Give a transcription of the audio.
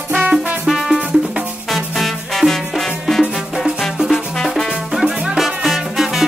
(no speech)